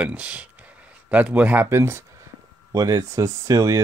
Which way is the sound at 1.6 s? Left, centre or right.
Right.